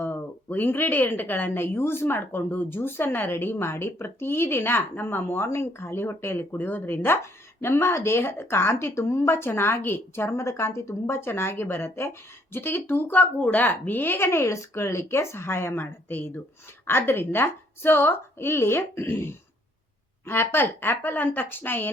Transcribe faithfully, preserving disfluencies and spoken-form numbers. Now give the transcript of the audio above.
ಇಂಗ್ರೀಡಿಯೆಂಟ್ಗಳನ್ನು use ಮಾಡಿಕೊಂಡು ಜ್ಯೂಸನ್ನು ready ಮಾಡಿ ಪ್ರತಿದಿನ ನಮ್ಮ ಮಾರ್ನಿಂಗ್ ಖಾಲಿ ಹೊಟ್ಟೆಯಲ್ಲಿ ಕುಡಿಯೋದ್ರಿಂದ ನಮ್ಮ ದೇಹದ ಕಾಂತಿ ತುಂಬ ಚೆನ್ನಾಗಿ, ಚರ್ಮದ ಕಾಂತಿ ತುಂಬ ಚೆನ್ನಾಗಿ ಬರುತ್ತೆ. ಜೊತೆಗೆ ತೂಕ ಕೂಡ ಬೇಗನೆ ಇಳಿಸ್ಕೊಳ್ಳಿಕ್ಕೆ ಸಹಾಯ ಮಾಡುತ್ತೆ ಇದು. ಆದ್ದರಿಂದ ಸೊ ಇಲ್ಲಿ ಆ್ಯಪಲ್ ಆ್ಯಪಲ್ ಅಂದ ತಕ್ಷಣ.